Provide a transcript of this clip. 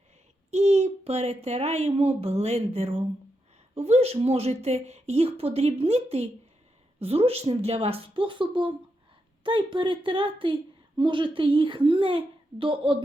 І перетираємо блендером. Ви ж можете їх подрібнити зручним для вас способом, та й перетирати можете їх не до